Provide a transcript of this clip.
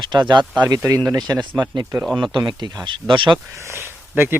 জাত, তার ভিতরে ইন্দোনেশিয়ান স্মার্ট নেপিয়ার অন্যতম একটি ঘাস। দর্শক দেখতে।